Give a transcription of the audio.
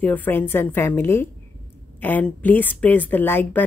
Your friends and family, and please press the like button.